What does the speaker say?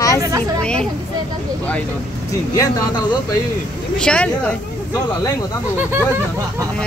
Ah, sí, pues. Ay, no. Sin dientes van a estar los dos, pues ahí. Solo la lengua dando vueltas.